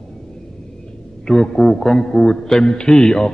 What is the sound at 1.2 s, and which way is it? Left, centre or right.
A man's voice, centre.